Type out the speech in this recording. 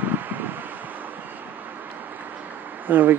There we